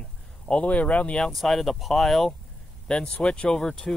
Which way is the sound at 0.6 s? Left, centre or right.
Left.